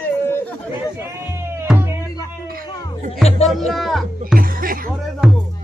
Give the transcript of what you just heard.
এখন না, পরে যাবো।